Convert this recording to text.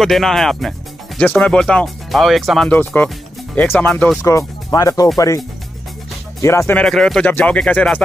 देना है आपने, जिसको मैं बोलता हूँ आओ एक सामान दो उसको, एक सामान दो उसको, वहां रखो ऊपर ही। ये रास्ते में रख रहे हो तो जब जाओगे कैसे रास्ता।